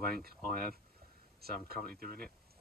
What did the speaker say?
Rank I have, so I'm currently doing it.